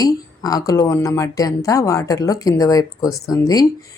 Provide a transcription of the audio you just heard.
ఆకులో ఉన్న మట్టి అంతా వాటర్లో కింద వైపుకి వస్తుంది.